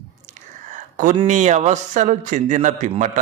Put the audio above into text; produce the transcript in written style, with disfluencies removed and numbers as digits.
కొన్ని అవస్థలు చెందిన పిమ్మట.